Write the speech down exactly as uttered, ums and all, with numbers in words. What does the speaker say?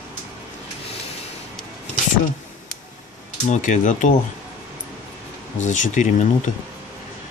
Все. Nokia готова за четыре минуты.